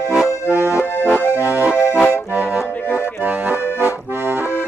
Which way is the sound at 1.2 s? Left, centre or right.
Left.